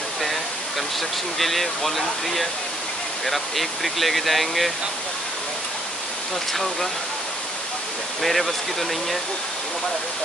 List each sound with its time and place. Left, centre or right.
1.4 s speech: centre
6.5 s speech: centre
8.2 s speech: centre